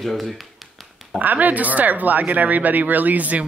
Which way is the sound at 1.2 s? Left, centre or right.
Right.